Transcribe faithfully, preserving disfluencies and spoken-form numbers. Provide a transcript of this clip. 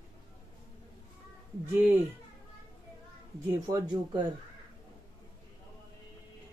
J. J for joker.